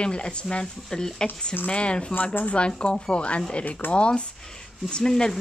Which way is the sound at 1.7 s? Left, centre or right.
Left.